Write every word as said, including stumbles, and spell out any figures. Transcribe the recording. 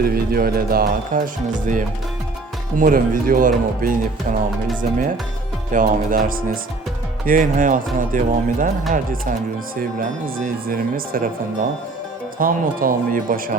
Video ile daha karşınızdayım. Umarım videolarımı beğenip kanalımı izlemeye devam edersiniz. Yayın hayatına devam eden, her geçen gün sevilen izleyicilerimiz tarafından tam not almayı başaran.